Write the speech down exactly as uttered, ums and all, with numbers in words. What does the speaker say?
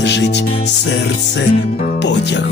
Лежить серце потягом.